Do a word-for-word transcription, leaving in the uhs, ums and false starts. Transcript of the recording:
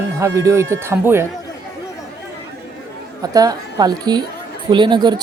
हा व्हिडिओ इथे थांबूयात. आता पालखी फुलेनगर.